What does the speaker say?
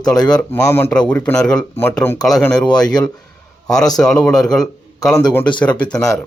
தலைவர், மாமன்ற உறுப்பினர்கள் மற்றும் கழக நிர்வாகிகள், அரசு அலுவலர்கள் கலந்து கொண்டு சிறப்பித்தனர்.